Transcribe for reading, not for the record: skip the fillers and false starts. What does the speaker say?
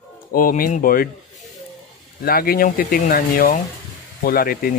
o main board, lagi nyong titingnan yung polarity.